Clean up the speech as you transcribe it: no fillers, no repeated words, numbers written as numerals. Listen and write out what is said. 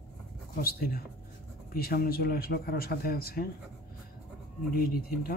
Cos theta. P সামনে চলে আসলো, কারোর সাথে আছে D D theta.